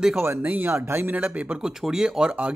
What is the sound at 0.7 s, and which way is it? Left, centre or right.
Speech, right.